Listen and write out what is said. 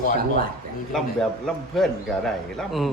สังวาส ลำแบบลำเพลินก็ได้ลำ